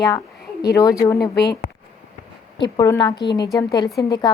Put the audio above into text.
ఈరోజు నువ్వే ఇప్పుడు నాకు ఈ నిజం తెలిసింది.